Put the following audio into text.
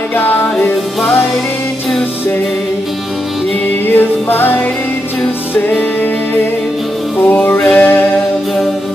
God is mighty to save. He is mighty to save forever.